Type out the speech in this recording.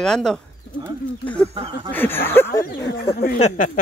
Llegando.